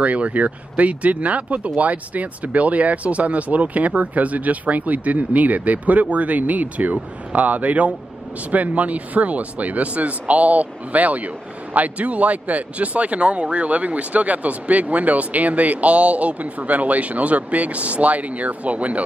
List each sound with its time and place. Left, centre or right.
0.0 s speech: right